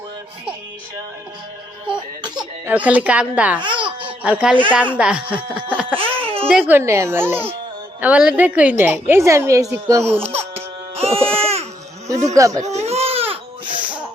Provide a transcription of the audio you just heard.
আর খালি কান্দা, আর খালি কান্দা। দেখো না আমালে, আমালে দেখোই নাই। এই যে আমি এসি কহুন শুধু কাবাতে।